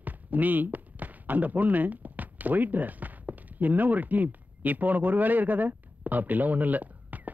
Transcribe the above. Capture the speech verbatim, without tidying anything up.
நீ, அந்த பொண்ணு, ஒயிட் ட்ரெஸ், என்ன ஒரு டீம். இப்போ உனக்கு ஒரு வேலையும் இருக்காத? அப்படிலாம் ஒண்ணும் இல்ல.